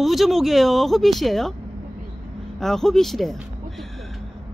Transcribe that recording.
우주목이에요? 호빗이에요? 아, 호빗이래요.